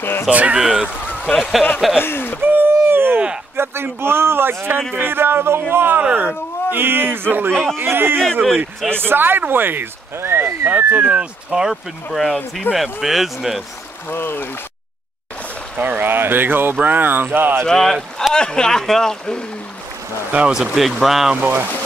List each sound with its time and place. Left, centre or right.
0.3 s speech: right
0.6 s speech: centre
2.0 s speech: left
2.4 s a sound: right
3.5 s speech: right
11.1 s speech: centre
11.7 s speech: centre
14.0 s speech: left
15.8 s speech: right
17.6 s speech: centre
20.2 s speech: right
20.7 s speech: centre